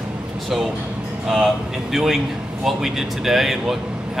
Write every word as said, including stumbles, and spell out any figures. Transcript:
So uh, in doing what we did today and what